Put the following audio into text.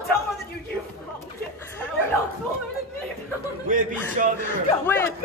Taller than you, you. You're not taller than me. Whip each other. Whip.